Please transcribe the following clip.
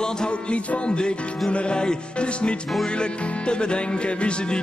Houdt niet van dikdoenerij. Het is niet moeilijk te bedenken wie ze die.